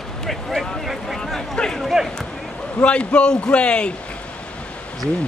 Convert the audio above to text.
Great ball, Greg. Is he in?